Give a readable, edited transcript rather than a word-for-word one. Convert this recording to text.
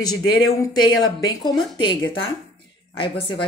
Frigideira, eu untei ela bem com manteiga, tá? Aí você vai